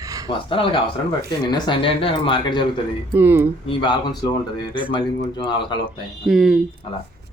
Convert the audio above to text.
వస్తారు, వాళ్ళకి అవసరాన్ని బట్టి. నిన్న సండే అంటే అక్కడ మార్కెట్ జరుగుతుంది. ఈ బాగా కొంచెం స్లో ఉంటుంది. రేపు మళ్ళీ కొంచెం అవసరాలు వస్తాయి. అలా.